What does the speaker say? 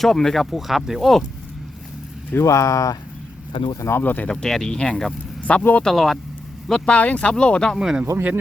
ชมนะครับผู้ขับนี่โอ้ ถือว่าทนุถนอมรถให้เฒ่าแก่ดีแห้งครับสับโลตลอด รถเปล่ายังสับโลเนาะมื้อนั้นผมเห็น